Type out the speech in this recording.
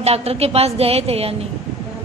Doctor के पास गए थे या नहीं?